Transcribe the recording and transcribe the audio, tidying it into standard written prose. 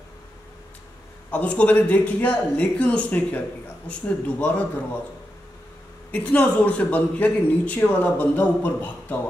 अब उसको मैंने देख लिया, लेकिन उसने क्या किया, उसने दोबारा दरवाज़ा इतना ज़ोर से बंद किया कि नीचे वाला बंदा ऊपर भागता हुआ।